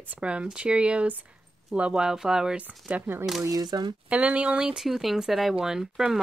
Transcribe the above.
It's from Cheerios. Love wildflowers. Definitely will use them. And then the only two things that I won from